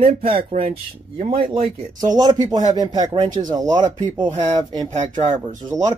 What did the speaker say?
Impact wrench, you might like it. So a lot of people have impact wrenches and a lot of people have impact drivers. There's a lot of